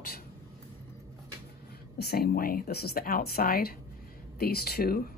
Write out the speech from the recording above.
The same way. This is the outside. These two.